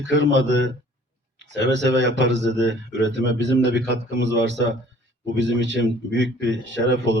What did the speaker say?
Kırmadı, seve seve yaparız dedi. Üretime bizim de bir katkımız varsa bu bizim için büyük bir şeref olur.